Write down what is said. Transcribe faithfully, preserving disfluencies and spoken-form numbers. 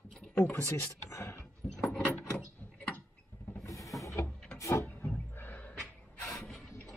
All persist.